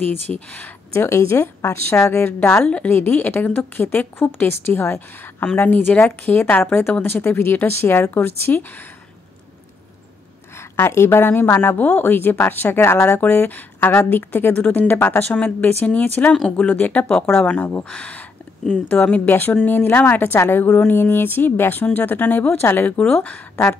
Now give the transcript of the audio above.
দিয়েছি। যে এই যে পাট শাকের ডাল রেডি। এটা কিন্তু খেতে খুব টেস্টি হয়। আমরা নিজেরা খেয়ে তারপরে তোমাদের সাথে ভিডিওটা শেয়ার করছি। আর এবার আমি বানাবো ওই যে পাট শাকের আলাদা করে আগার দিক থেকে দুটো তিনটে পাতা সমেত বেছে নিয়েছিলাম, ওগুলো দিয়ে একটা পকোড়া বানাবো। তো আমি বেসন নিয়ে নিলাম আর একটা চালের গুঁড়ো নিয়ে নিয়েছি। বেসন যতটা নেব চালের গুঁড়ো তার